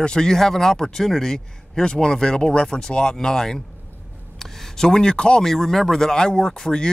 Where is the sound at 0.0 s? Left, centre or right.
Centre.